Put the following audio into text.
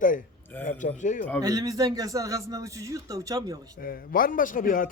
Dayı. Yapacak bir şey yok. Tabii. Elimizden gelse arkasından uçucuyuk da uçamıyor işte. Var mı başka bir